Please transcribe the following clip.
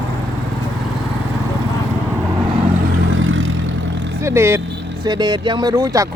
เสียเดชเสียเดชยังไม่รู้จัก